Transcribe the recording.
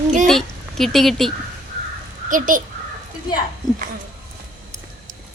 കിട്ടി കിട്ടി കിട്ടി. കിട്ടി. കിട്ടിയാ?